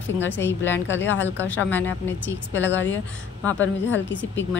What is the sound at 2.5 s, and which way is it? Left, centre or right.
A woman's voice, left.